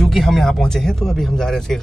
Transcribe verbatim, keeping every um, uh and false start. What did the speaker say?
क्योंकि हम यहाँ पहुँचे हैं तो अभी हम जा रहे हैं उसके।